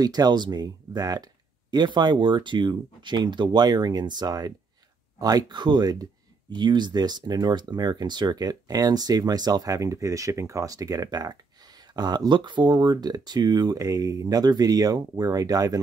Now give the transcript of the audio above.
It tells me that if I were to change the wiring inside, I could use this in a North American circuit and save myself having to pay the shipping cost to get it back. Look forward to another video where I dive in.